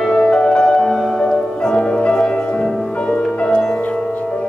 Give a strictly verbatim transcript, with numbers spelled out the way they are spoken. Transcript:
(no speech)